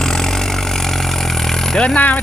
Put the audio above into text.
เดินหน้าไป